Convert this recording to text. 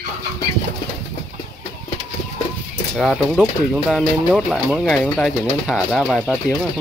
Gà trống đúc thì chúng ta nên nhốt lại mỗi ngày, chúng ta chỉ nên thả ra vài ba tiếng.